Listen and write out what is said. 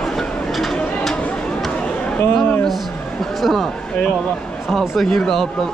Ne yapıyorsunuz? Baksana. Eyvallah. Alta girdi alttan.